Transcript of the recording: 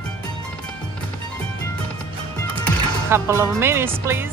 Couple of minutes, please.